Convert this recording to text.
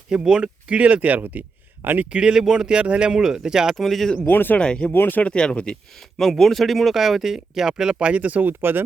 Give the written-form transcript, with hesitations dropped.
हे बोंड किडेला तयार होते आणि किडेले बोंड तयार झाल्यामुळं त्याच्या आतमध्ये जे बोंडसड आहे हे बोंडसड तयार होते. मग बोंडसडीमुळं काय होते की आपल्याला पाहिजे तसं उत्पादन.